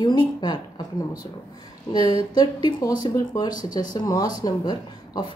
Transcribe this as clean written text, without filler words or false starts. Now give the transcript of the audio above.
Unique பேர் அப்படின்னு நம்ம சொல்கிறோம். இந்த 30 possible pairs such as mass number of.